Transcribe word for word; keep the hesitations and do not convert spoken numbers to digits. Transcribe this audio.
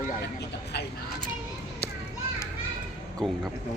ใหญ่ กุ้งครับ